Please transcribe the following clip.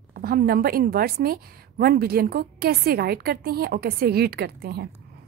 अब हम number in words में 1 बिलियन को कैसे राइट करते हैं और कैसे रीड करते हैं।